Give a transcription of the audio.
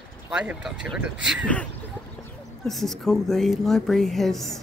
I have Dutch heritage. This is cool. The library has